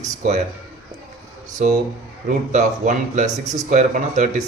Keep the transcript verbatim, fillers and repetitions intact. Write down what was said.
Square. So root of one plus six square பண்ணால் thirty.